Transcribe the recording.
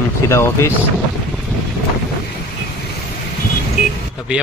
सीधा ऑफिस। तो भैया।